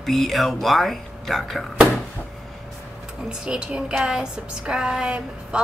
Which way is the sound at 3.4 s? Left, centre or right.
Centre.